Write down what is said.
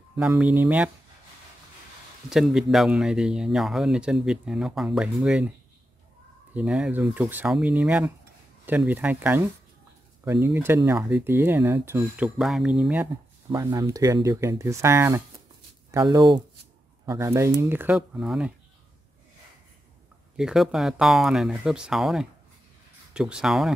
5 mm. Chân vịt đồng này thì nhỏ hơn này, chân vịt này nó khoảng 70 này. Thì nó dùng trục 6 mm, chân vịt hai cánh. Còn những cái chân nhỏ tí tí này nó dùng trục 3 mm này. Các bạn làm thuyền điều khiển từ xa này, calo, hoặc là đây những cái khớp của nó này. Cái khớp to này là khớp 6 này, trục 6 này.